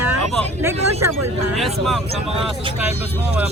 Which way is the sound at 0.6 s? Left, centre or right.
Centre.